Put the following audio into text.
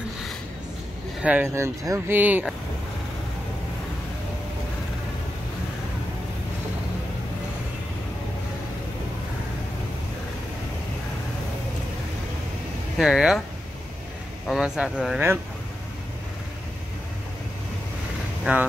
Everything's healthy. Here we go. Almost at the event. Now.